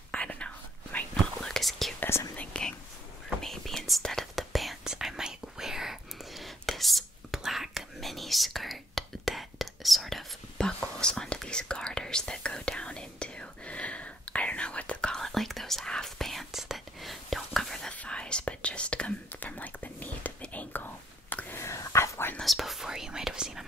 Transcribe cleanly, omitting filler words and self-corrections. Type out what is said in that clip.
I don't know, it might not look as cute as I'm thinking. Or maybe instead of the pants, I might wear this black mini skirt that sort of buckles onto these garters that go down into, I don't know what to call it, like those half pants that don't cover the thighs but just come from like the knee to the ankle. I've worn those before, you might have seen them.